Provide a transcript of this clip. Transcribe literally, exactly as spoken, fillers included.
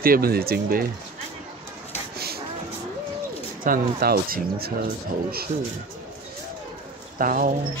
这本是真买。占道停车投诉，刀。